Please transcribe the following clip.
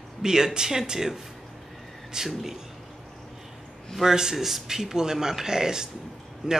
Be attentive to me versus people in my past never.